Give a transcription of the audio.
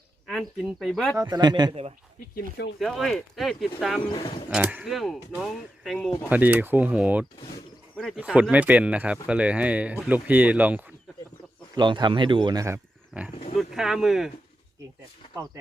อ่านปินไปเบิด ข้าวแต่ละเม็ดไปใส่ปะ พี่กิมชงเดี๋ยวเอ้ยได้ติดตาม อ่ะ เรื่องน้องแตงโมบอก พอดีคู่หู ไม่ได้ติดตาม ขุดไม่เป็นนะครับ ก็เลยให้ลูกพี่ลองทำให้ดูนะครับ หลุดคามือ เก่งแต่เป่าแต่